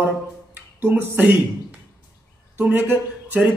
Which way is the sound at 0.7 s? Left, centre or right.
Right.